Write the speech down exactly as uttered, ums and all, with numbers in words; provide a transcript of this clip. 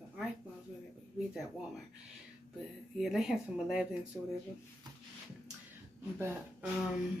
Some iPhones or whatever. We at Walmart. But yeah, they had some elevens or whatever. But um.